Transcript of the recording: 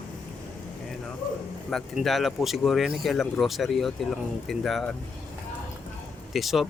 Ayan, o. Magtinda la pu siguru yan, keng grocery o, tilang tindahan. Tisop.